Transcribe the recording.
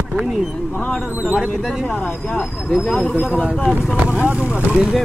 कोई नहीं है। कहाँ ऑर्डर में तुम्हारे पिताजी आ रहा है क्या? 50 रुपया का बनता है, अभी चलो बता दूंगा।